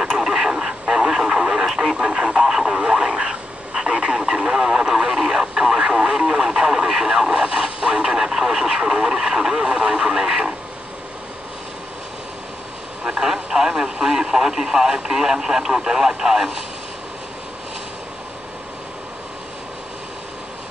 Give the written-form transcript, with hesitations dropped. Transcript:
Conditions and listen for later statements and possible warnings. Stay tuned to NOAA Weather Radio, commercial radio and television outlets, or internet sources for the latest severe weather information. The current time is 3:45 p.m. Central Daylight Time.